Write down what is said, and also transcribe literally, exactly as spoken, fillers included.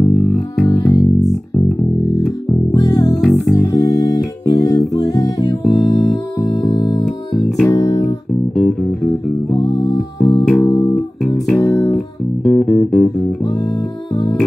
Minds. We'll sing if we want to, want to, want.